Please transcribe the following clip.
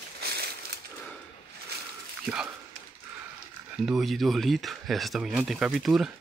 Aqui, ó. 2 de 2 litros. Essa também não tem captura.